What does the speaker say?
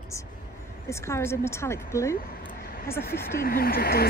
This car is in metallic blue, has a 1500 diesel.